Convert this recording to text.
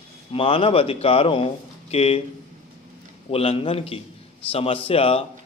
मानव अधिकारों के उल्लंघन की समस्या।